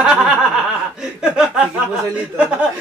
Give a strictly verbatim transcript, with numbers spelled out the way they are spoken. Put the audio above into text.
Se quemó solito, ¿no?